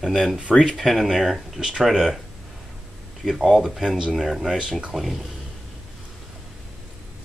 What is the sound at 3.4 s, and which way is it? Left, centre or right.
Speech, centre.